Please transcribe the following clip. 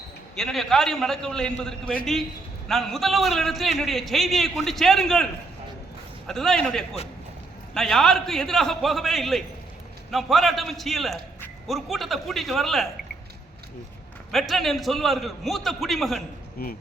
என்னுடைய காரியம் நடக்கவில்லை என்பதற்கு வேண்டி நான் முதல்வர்களிடத்தில் என்னுடைய செய்தியை கொண்டு சேருங்கள். அதுதான் என்னுடைய கோரிக்கை. நான் யாருக்கும் எதிராக போகவே இல்லை. நான் போராட்டமும் செய்யல, ஒரு கூட்டத்தை கூட்டிட்டு வரல. வெற்றன் என்று சொல்வார்கள், மூத்த குடிமகன்.